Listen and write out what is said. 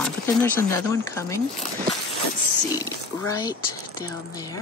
But then there's another one coming. Let's see, right down there.